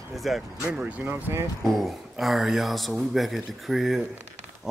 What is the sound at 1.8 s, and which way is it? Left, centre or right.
Speech, centre.